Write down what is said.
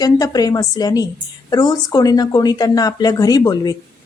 अत्यंत प्रेम असल्याने रोज कोणी ना कोणी त्यांना आपल्या घरी बोलवीत.